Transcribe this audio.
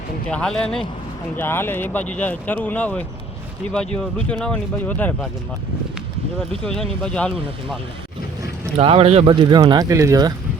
કેમ કે હાલે નહીં, અને જે હાલે એ બાજુ જ્યાં ચરવું ના હોય એ બાજુ ડૂચો ના હોય ને એ બાજુ વધારે ભાગે માલ. જે ડૂચો છે ને એ બાજુ હાલવું નથી માલને. એટલે આવડે છે બધી ભેહું નાખી લીધી હવે.